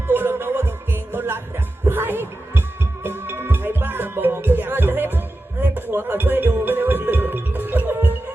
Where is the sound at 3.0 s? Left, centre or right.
Right.